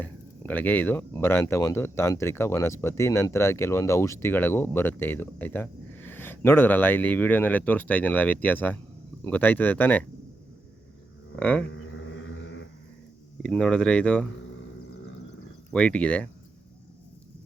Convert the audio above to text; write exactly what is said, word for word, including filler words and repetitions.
ಗಳಿಗೆ ಇದು ಬರೋಂಥ ಒಂದು ತಾಂತ್ರಿಕ ವನಸ್ಪತಿ. ನಂತರ ಕೆಲವೊಂದು ಔಷಧಿಗಳಿಗೂ ಬರುತ್ತೆ ಇದು, ಆಯಿತಾ? ನೋಡಿದ್ರಲ್ಲ, ಇಲ್ಲಿ ವಿಡಿಯೋನಲ್ಲೇ ತೋರಿಸ್ತಾ ಇದ್ದೀನಲ್ಲ, ವ್ಯತ್ಯಾಸ ಗೊತ್ತಾಯ್ತದೆ ತಾನೇ? ಹಾಂ, ಇದು ನೋಡಿದ್ರೆ ಇದು ವೈಟ್ಗಿದೆ.